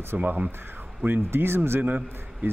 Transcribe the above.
Zu machen. Und in diesem Sinne ist